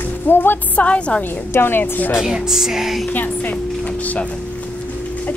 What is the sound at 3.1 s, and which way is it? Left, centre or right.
Speech, left.